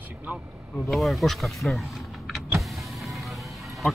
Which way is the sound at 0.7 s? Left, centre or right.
Centre.